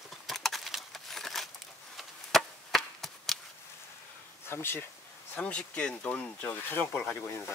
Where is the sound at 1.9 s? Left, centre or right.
Centre.